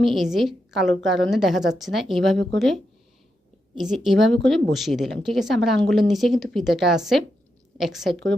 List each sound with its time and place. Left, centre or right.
0.0 s a woman's voice: centre